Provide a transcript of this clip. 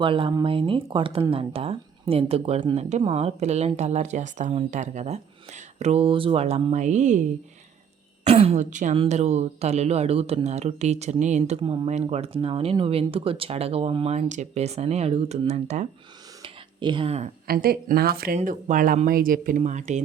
వాళ్ళ అమ్మాయిని కొడుతుందంట. ఎందుకు కొడుతుందంటే మామూలు పిల్లలంటే అల్లరి చేస్తూ ఉంటారు కదా. రోజు వాళ్ళ అమ్మాయి వచ్చి అందరూ తల్లులు అడుగుతున్నారు టీచర్ని, ఎందుకు మా అమ్మాయిని కొడుతున్నావని, నువ్వు ఎందుకు వచ్చి అడగవమ్మా అని చెప్పేసి అని అడుగుతుందంట. ఇక అంటే నా ఫ్రెండ్ వాళ్ళ అమ్మాయి చెప్పిన మాట.